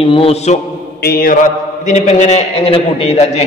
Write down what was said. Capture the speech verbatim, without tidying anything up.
സുഇറത്. ഇതിനിപ്പോ എങ്ങനെ എങ്ങനെ കൂട്ടി ചെയ്താ?